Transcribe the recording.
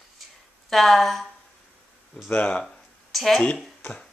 The tip.